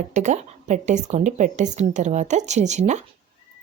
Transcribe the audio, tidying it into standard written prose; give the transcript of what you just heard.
కరెక్ట్గా పెట్టేసుకోండి. పెట్టేసుకున్న తర్వాత చిన్న చిన్న